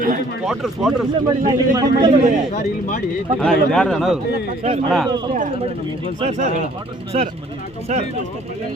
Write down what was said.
Sir, ಇಲ್ಲಿ ಮಾಡಿ. ಅಣ್ಣ, ಇದು ಯಾರ್ದು ಅಣ್ಣ? ಅಣ್ಣ. Sir, sir, sir, sir.